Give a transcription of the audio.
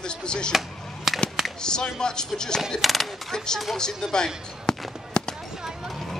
This position. So much for just nipping and pinching what's in the bank.